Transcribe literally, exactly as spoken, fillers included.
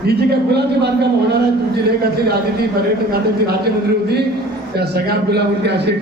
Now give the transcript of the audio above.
ही जी काय पुलाचे बांधकाम होणार आहे, तुमची लेक असलेली आदिती पर्यटन खात्याची राज्यमंत्री होती, त्या सगळ्या पुलावरती असे.